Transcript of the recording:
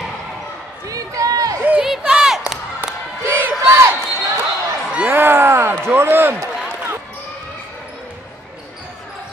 Defense! Defense! Defense! Yeah, Jordan!